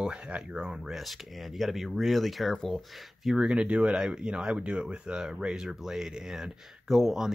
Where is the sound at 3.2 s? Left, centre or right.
Centre.